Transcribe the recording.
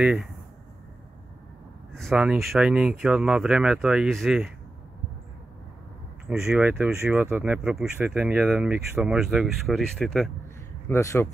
Sun is shining и одма времето е easy. Уживајте у животот, не пропуштајте ни еден миг што може да го искористите да се.